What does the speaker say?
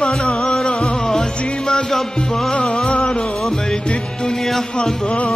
منارة، عزيمة جبارة ملت الدنيا حضارة.